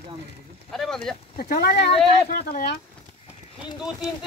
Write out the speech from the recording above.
अरे बात जा। तो चला जा यार, छोड़ा चला यार। 3 2 3।